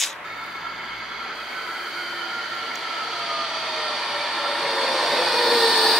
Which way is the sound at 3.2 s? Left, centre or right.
Centre.